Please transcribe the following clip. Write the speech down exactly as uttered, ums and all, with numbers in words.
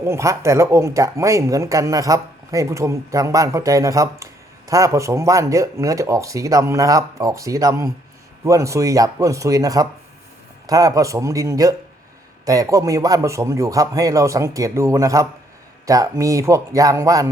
องค์พระแต่ละองค์จะไม่เหมือนกันนะครับ ให้ผู้ชมทางบ้านเข้าใจนะครับ ถ้าผสมว่านเยอะเนื้อจะออกสีดำนะครับ ออกสีดำ ร่วนซุยหยับร่วนซุยนะครับ ถ้าผสมดินเยอะ แต่ก็มีว่านผสมอยู่ครับ ให้เราสังเกตดูนะครับ จะมีพวกยางว่าน